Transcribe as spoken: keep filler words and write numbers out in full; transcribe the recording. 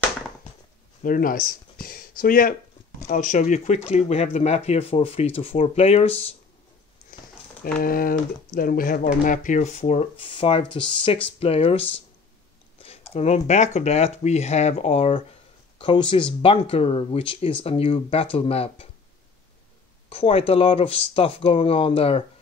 Very nice. So yeah, I'll show you quickly. We have the map here for three to four players. And then we have our map here for five to six players. And on back of that we have our Cozy's Bunker, which is a new battle map. Quite a lot of stuff going on there.